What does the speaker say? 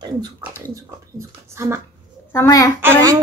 Paling suka, paling suka, paling suka. Sama. Sama ya? Keren.